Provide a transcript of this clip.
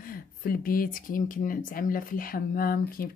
في البيت، كيمكن تعملها في الحمام.